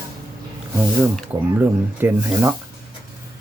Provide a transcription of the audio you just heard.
เอาเริ่มกลมเริ่มเด่นให้เนาะ